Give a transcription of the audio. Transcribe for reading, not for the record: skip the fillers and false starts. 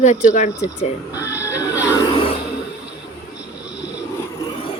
അച്ചു കാണിച്ചേ.